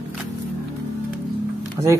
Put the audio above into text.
Kasi.